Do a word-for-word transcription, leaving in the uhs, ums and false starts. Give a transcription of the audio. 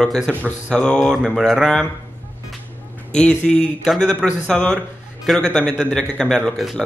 Lo que es el procesador, memoria RAM. Y si cambio de procesador, creo que también tendría que cambiar lo que es la